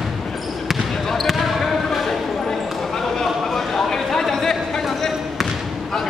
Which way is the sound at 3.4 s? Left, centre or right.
Centre.